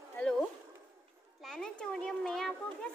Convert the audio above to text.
Hello. Planetarium में आपको क्या